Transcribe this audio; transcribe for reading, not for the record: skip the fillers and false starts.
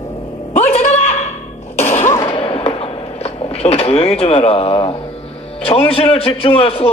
뭘 쳐다봐! 좀 조용히 좀 해라. 정신을 집중할 수가.